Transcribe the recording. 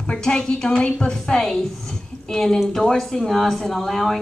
For taking a leap of faith in endorsing us and allowing